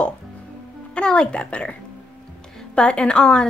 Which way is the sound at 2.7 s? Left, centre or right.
Centre.